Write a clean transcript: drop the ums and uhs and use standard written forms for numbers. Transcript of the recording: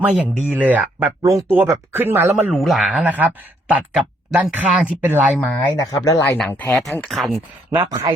มาอย่างดีเลยอะแบบลงตัวแบบขึ้นมาแล้วมันหรูหรานะครับ ตัดกับด้านข้างที่เป็นลายไม้นะครับ และลายหนังแท้ทั้งคันนะภาย